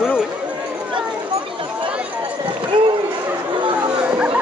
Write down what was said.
Rigolo, ouais.